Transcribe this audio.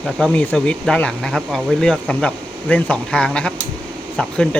แล้วก็มีสวิตช์ด้านหลังนะครับ เอาไว้เลือกสำหรับเล่น 2 ทางนะครับ สับขึ้นไป